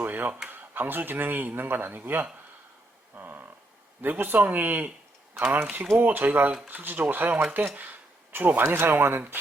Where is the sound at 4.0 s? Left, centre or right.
Right.